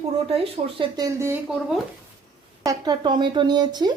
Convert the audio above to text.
পুরোটাই সর্ষের তেল দিয়েই করব। একটা টমেটো নিয়েছি।